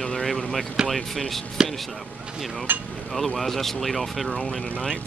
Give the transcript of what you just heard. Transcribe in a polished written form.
They're able to make a play and finish that one. You know, otherwise that's the leadoff hitter on in the ninth.